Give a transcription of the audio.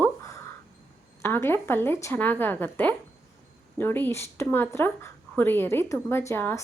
ಆಗಲೇ ಪಲ್ಯ ಚೆನ್ನಾಗಾಗತ್ತೆ. ನೋಡಿ, ಇಷ್ಟು ಮಾತ್ರ ಹುರಿಯಿರಿ, ತುಂಬ ಜಾಸ್ತಿ.